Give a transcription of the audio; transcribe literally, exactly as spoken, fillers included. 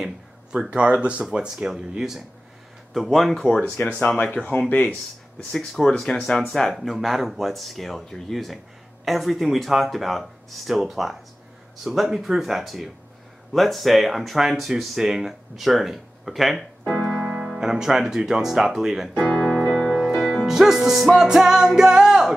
Regardless of what scale you're using. The one chord is gonna sound like your home base. The six chord is gonna sound sad, no matter what scale you're using. Everything we talked about still applies. So let me prove that to you. Let's say I'm trying to sing Journey, okay? And I'm trying to do Don't Stop Believin'. Just a small town girl.